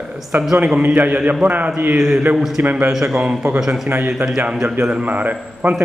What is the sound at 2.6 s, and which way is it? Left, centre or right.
Speech, right.